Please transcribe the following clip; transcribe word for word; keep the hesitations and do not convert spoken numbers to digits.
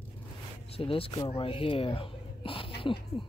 So this girl right here.